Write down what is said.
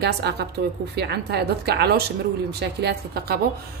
Gaas aa qabto way kuu fiican tahay. Dadka caloosha mar weliba mashaakilaadka ka qabo.